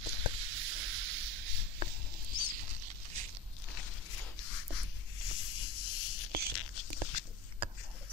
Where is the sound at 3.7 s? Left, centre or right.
Left.